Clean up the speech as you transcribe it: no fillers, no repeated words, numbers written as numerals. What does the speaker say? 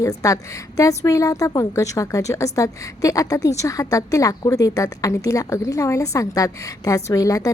असतात. त्याच वेळेला आता पंकज काका जे असतात ते आता तिच्या हातात ते लाकूड देतात आणि तिला अग्नी लावायला सांगतात. त्याच वेळेला आता.